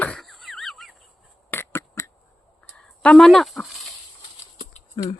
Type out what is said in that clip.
Tama na.